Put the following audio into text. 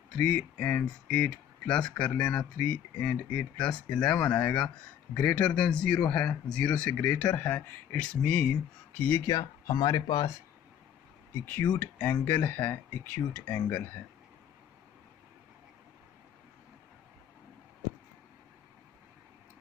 3 and 8 plus कर लेना, 3 and 8 plus 11 आएगा, ग्रेटर देन 0 है, 0 से ग्रेटर है। It's mean कि ये क्या हमारे पास एक्यूट एंगल है, एक्यूट एंगल है।